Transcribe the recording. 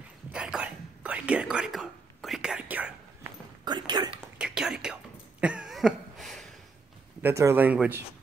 Got it, got it, got it, get it, got it, got it, got it, got it, got it, got it, got it, got it, got it. That's our language.